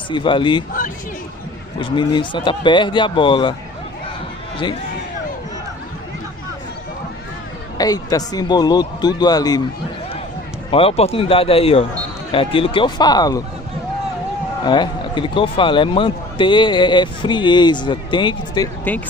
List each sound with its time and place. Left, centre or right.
0.1 s speech: centre
1.8 s speech: centre
7.7 s a man's voice: centre
10.7 s speech: left
14.6 s speech: centre